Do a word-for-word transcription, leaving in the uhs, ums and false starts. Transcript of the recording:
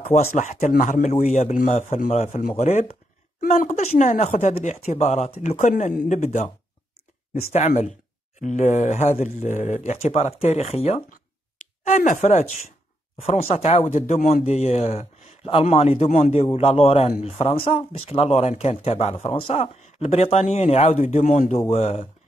واصله حتى لنهر ملويه بالماء في المغرب. ما نقدرش ناخذ هذه الاعتبارات. لو كان نبدا نستعمل هذه الاعتبارات التاريخية، ما فراتش فرنسا تعاود demander، الألمان يدومونديو la Lorraine لفرنسا parce que la Lorraine كانت تابعه لفرنسا، البريطانيين يعاودوا يدوموندو.